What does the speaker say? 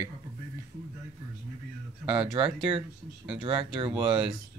The director was